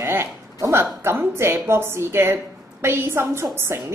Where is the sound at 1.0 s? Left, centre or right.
Right.